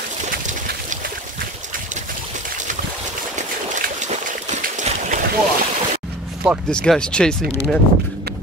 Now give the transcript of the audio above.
Fuck, this guy's chasing me, man.